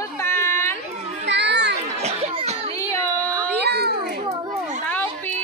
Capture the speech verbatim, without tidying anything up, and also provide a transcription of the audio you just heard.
Sultan, Rio, Taufik.